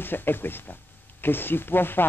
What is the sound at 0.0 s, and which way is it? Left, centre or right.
Speech, left.